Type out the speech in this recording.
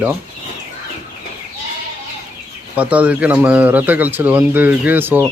பத்தாவதுக்கு நம்ம ரத்த கழிச்சல் வந்துருக்கு. ஸோ